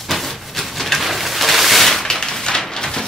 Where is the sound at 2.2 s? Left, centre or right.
Centre.